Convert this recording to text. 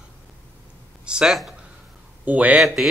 Certo? O éter,